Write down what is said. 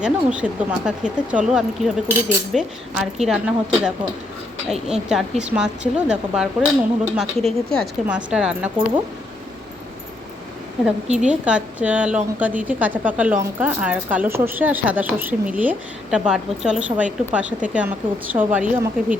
জানো সেদ্ধ মাখা খেতে। চলো আমি কীভাবে করে দেখবে আর কি রান্না হচ্ছে দেখো। এই 4 পিস মাছ ছিল, দেখো বার করে নুন হলুদ মাখিয়ে রেখেছি। আজকে মাছটা রান্না করব। দেখো কী দিয়ে কাঁচা লঙ্কা দিয়েছি, কাঁচা পাকা লঙ্কা আর কালো সর্ষে আর সাদা সর্ষে মিলিয়ে এটা বাটবো। চলো সবাই একটু পাশে থেকে আমাকে উৎসাহ বাড়িয়ে আমাকে।